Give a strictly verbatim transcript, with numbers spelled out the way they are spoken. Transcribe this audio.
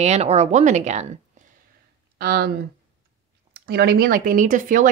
Man or a woman again. Um, you know what I mean? Like they need to feel like